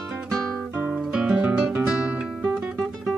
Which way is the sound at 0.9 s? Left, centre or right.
Centre.